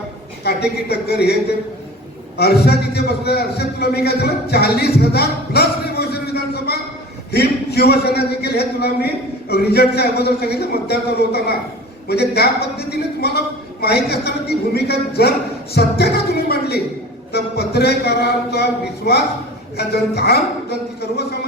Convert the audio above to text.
काटेकी टक्कर हे ते. अर्षद इथे बसले. अर्षद, तुला मी काय झालं, 40,000 प्लस बोईसर विधानसभा ही शिवसेना जिंकेल हे तुला मी रिझल्टच्या अगोदर सांगितलं, मतदान चालू होताना. म्हणजे त्या पद्धतीने तुम्हाला माहिती असताना ती भूमिका जर सत्यता तुम्ही मांडली तर पत्रकारांचा विश्वास ह्या जनता, आम जनते, सर्वसामान्य.